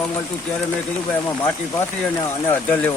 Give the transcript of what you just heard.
મળતું ત્યારે મેં કીધું ભાઈ, આમાં માટી પાથરી અને આને અધર લેવો.